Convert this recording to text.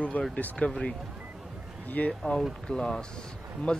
Rover Discovery, ये out class.